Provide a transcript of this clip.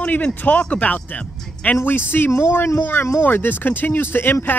Don't even talk about them. And we see more and more and more this continues to impact.